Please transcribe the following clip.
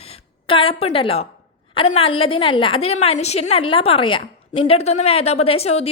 കഴപ്പുണ്ടല്ലോ, അത് നല്ലതിനല്ല, അതിന് മനുഷ്യനല്ല പറയാ. നിന്റെ അടുത്തൊന്നും വേദോപദേശം ഓതി.